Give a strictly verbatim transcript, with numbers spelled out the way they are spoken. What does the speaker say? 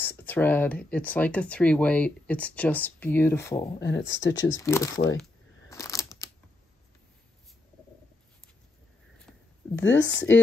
Thread. It's like a three weight. It's just beautiful, and it stitches beautifully. This is